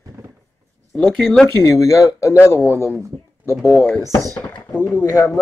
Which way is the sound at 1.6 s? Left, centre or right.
Left.